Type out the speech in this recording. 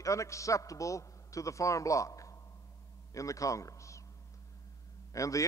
Unacceptable to the farm bloc in the Congress. And the